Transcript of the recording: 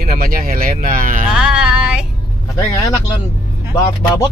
Ini namanya Helena. Hai. Katanya nggak enak lan babot.